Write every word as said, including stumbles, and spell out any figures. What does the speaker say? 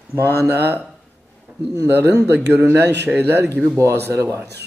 Manaların da görünen şeyler gibi boğazları vardır.